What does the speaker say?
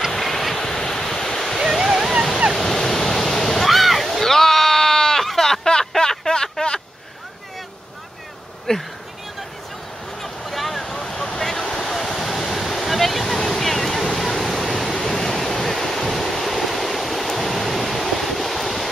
¡Ah! Estoy viendo así, muy apurada, no pega. A ver, yo también quiero. Ya.